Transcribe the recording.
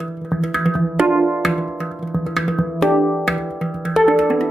(no speech)